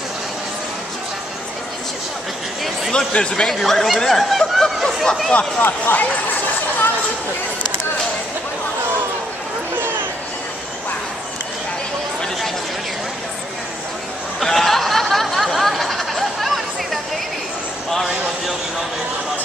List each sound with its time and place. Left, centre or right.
2.9 s a man's voice: centre
3.5 s speech: centre
5.6 s speech: left
9.8 s a sound: right
14.4 s snicker: centre